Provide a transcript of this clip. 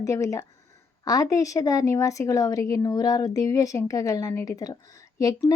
ಸಾಧ್ಯವಿಲ್ಲ. ಆ ದೇಶದ ನಿವಾಸಿಗಳು ಅವರಿಗೆ ನೂರಾರು ದಿವ್ಯ ಶಂಖಗಳನ್ನ ನೀಡಿದರು. ಯಜ್ಞ.